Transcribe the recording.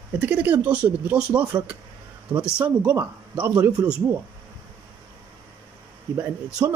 انت كده كده بتقص ضوافرك، طب ما تقصها يوم الجمعة، ده أفضل يوم في الأسبوع. يبقى السنة.